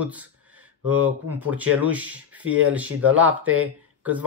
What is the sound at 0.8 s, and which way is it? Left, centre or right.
Speech, right.